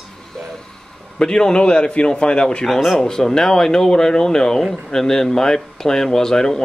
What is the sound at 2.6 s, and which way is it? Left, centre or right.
Speech, centre.